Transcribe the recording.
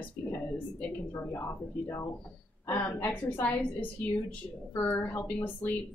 Because it can throw you off if you don't. Exercise is huge for helping with sleep.